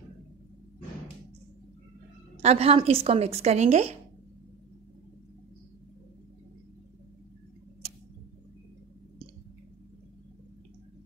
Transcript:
अब हम इसको मिक्स करेंगे।